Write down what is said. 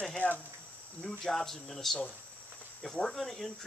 To have new jobs in Minnesota, if we're going to increase